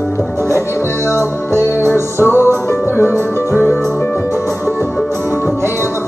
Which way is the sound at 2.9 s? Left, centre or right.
Left.